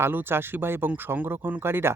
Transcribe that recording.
আলু চাষি ভাই এবং সংরক্ষণকারীরা।